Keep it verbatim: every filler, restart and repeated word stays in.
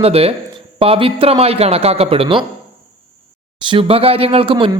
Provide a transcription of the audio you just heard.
പവിത്രമായി കണക്കാക്കപ്പെടുന്നു. ശുഭകാര്യങ്ങൾക്ക് മുൻപ്.